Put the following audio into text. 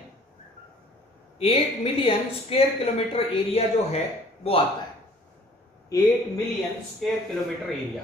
8 million square kilometre area जो है वो आता है, 8 million square kilometre area.